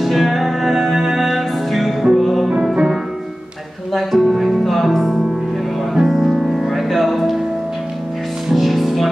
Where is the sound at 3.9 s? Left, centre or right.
Centre.